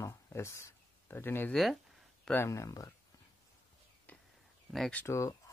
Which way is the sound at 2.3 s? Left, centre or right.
Left.